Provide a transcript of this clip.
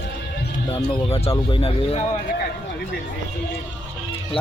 દાળનો વઘાર ચાલુ કરી નાખ્યો છે.